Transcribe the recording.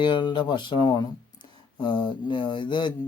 ഭക്ഷണമാണ് ഇത്.